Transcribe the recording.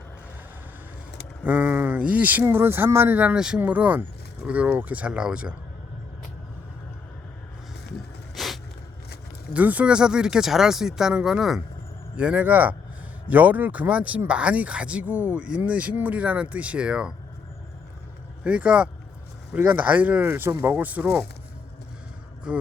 이 식물은 산만이라는 식물은 이렇게 잘 나오죠. 눈 속에서도 이렇게 자랄 수 있다는 거는 얘네가 열을 그만큼 많이 가지고 있는 식물이라는 뜻이에요. 그러니까 우리가 나이를 좀 먹을수록